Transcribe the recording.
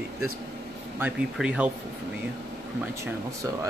This might be pretty helpful for me, for my channel, so I